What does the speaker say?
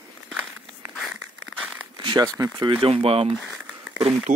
Сейчас мы проведем вам рум-тур.